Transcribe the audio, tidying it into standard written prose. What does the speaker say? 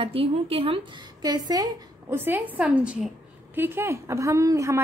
हूँ कि हम कैसे उसे समझें। ठीक है, अब हम हमारे।